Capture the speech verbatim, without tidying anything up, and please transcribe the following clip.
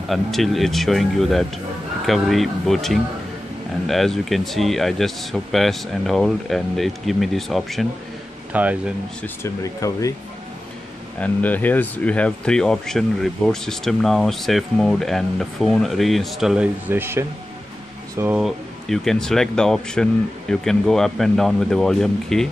Until it's showing you that recovery booting. And as you can see, I just press and hold and it give me this option, Tizen system recovery. And uh, here's you have three options: reboot system now, safe mode, and phone reinstallation. So you can select the option, you can go up and down with the volume key.